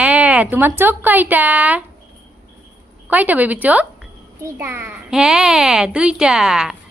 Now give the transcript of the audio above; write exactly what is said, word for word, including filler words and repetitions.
হ্যাঁ, তোমার চোখ কয়টা? কয়টা বেবি চোখ? দুইটা। হ্যাঁ, দুইটা।